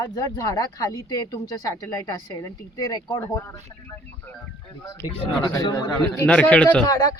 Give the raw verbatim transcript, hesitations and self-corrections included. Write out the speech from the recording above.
जर झाडाखाली ते तुमचं सॅटेलाइट असेल आणि तिथे रेकॉर्ड होत नरखेडचं. झाडा.